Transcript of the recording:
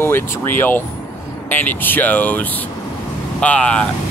It's real, and it shows.